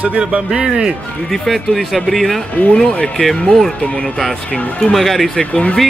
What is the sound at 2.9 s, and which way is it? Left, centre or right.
Speech, left.